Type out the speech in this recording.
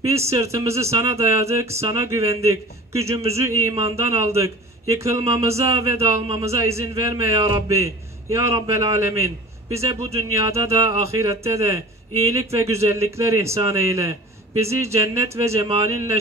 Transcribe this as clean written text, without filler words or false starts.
Biz sırtımızı sana dayadık, sana güvendik. Gücümüzü imandan aldık. Yıkılmamıza ve dağılmamıza izin verme ya Rabbi. Ya Rabbel Alemin. Bize bu dünyada da ahirette de iyilik ve güzellikler ihsan eyle. Bizi cennet ve cemalinle.